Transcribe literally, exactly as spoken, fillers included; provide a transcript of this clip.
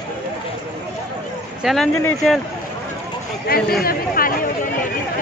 चल अंजलि चल। चलिए। खाली हो गया।